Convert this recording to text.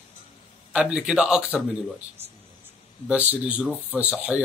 قبل كده أكتر من دلوقتي، بس لظروف صحية.